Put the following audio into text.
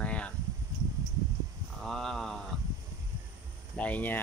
Nè. Đó. Đây nha.